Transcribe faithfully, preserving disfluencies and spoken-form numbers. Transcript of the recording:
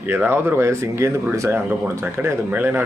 ஏதாவது ஒரு வைரஸ் இங்கேருந்து ப்ரொடியூஸ் ஆகி அங்கே போணுச்சா? கிடையாது. மேலை நாடு.